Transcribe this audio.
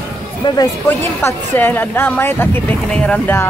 Jsme ve spodním patře, nad náma je taky pěkný randál.